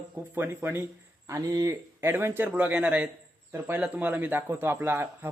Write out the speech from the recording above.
खूप funny funny आणि adventure blog येणार आहेत. तर पहिला तुम्हाला मी दाखवतो आपला हा.